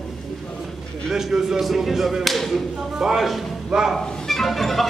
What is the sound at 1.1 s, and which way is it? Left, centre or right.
A man's voice, centre.